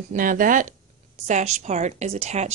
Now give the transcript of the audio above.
Now that sash part is attached.